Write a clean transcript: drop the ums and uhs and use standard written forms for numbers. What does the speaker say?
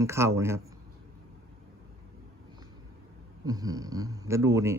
เข่านะครับ แล้วดูนี่